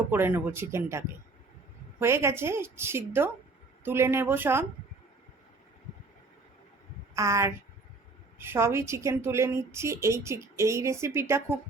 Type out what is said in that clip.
করে নেবো চিকেনটাকে। হয়ে গেছে সিদ্ধ, তুলে নেব সব। আর সবই চিকেন তুলে নিচ্ছি। এই রেসিপিটা খুব।